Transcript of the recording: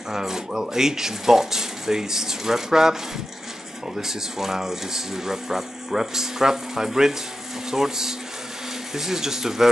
HBOT based RepRap. Well, this is for now, this is a RepRap RepStrap hybrid of sorts. This is just a